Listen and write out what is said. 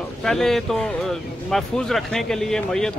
पहले तो महफूज रखने के लिए मैयत।